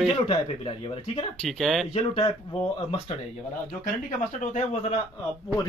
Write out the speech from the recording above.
Yellow type है बिलाल ये वाला, ठीक है ना? ठीक है। येलो टाइप वो मस्टर्ड है ये वाला, जो करंडी का मस्टर्ड होता है वो जरा वो।